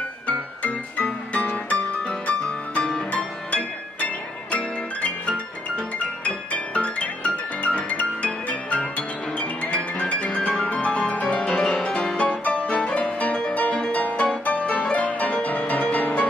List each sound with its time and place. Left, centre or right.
0.3 s music: left
12.2 s music: left